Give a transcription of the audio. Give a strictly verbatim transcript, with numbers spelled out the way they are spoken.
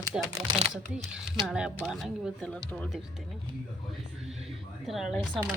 ಮತ್ತು ಹಬ್ಬಕ್ಕೊಂದ್ಸತಿ, ನಾಳೆ ಹಬ್ಬ ಅನ್ನಂಗೆ ಇವತ್ತೆಲ್ಲ ತೊಳೆದಿಡ್ತೀನಿ. ಈ ಥರ ಹಳೆ ಸಾಮಾನು.